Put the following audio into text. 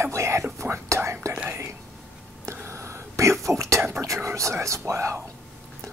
We had a fun time today. Beautiful temperatures as well.